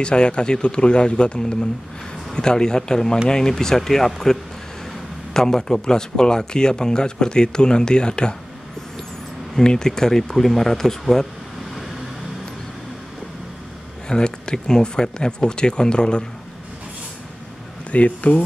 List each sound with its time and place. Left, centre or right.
0.0 s a man's voice: left
9.6 s speech: centre
10.2 s speech: centre
14.0 s a man's voice: centre
17.9 s speech: left